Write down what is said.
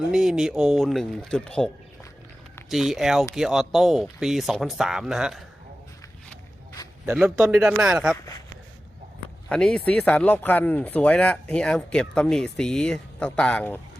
นี่ Neo 1.6 GL เกียร์ออโต้ปี 2003 นะฮะ เดี๋ยวเริ่มต้นที่ด้านหน้านะครับ อันนี้สีสันรอบคันสวยนะเฮียอาร์มเก็บตำหนิสีต่าง